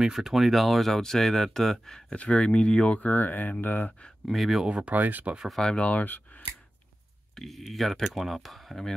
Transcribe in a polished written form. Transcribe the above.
For $20, I would say that it's very mediocre and maybe overpriced, but for $5, you got to pick one up. I mean,